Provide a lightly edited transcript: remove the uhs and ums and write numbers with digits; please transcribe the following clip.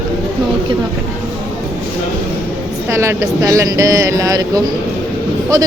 നോക്കി നോക്കട്ടെ. സ്ഥലമുണ്ട്, സ്ഥലമുണ്ട്, എല്ലാവർക്കും.